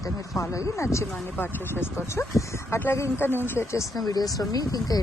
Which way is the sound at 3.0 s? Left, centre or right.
Left.